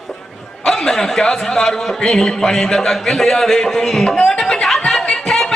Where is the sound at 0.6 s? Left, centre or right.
Centre.